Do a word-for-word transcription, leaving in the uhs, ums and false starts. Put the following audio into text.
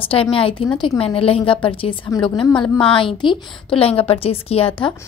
Time मैं आई थी ना तो एक मैंने लहंगा परचेज़, हम लोग ने मतलब माँ आई थी तो लहंगा परचेज़ किया था।